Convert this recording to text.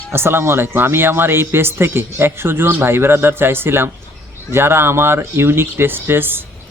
আসসালামু আলাইকুম। আমি আমার এই পেজ থেকে 100 জন ভাই ব্রাদার চাইছিলাম যারা আমার ইউনিক টেস্টেস।